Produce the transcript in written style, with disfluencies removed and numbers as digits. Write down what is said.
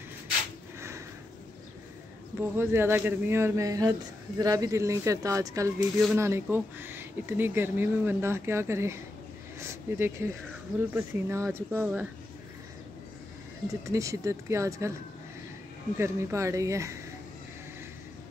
बहुत ज़्यादा गर्मी है और मेरा ज़रा भी दिल नहीं करता आजकल वीडियो बनाने को। इतनी गर्मी में बंदा क्या करे। ये देखे, फुल पसीना आ चुका हुआ है, जितनी शिद्दत की आजकल गर्मी पड़ रही है।